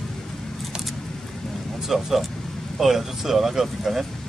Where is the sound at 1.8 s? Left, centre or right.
Centre.